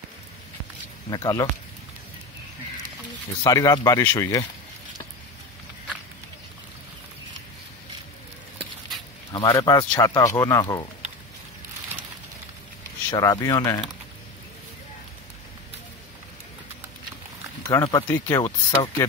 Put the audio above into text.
निकालो। ये सारी रात बारिश हुई है। हमारे पास छाता हो ना हो, शराबियों ने गणपति के उत्सव के।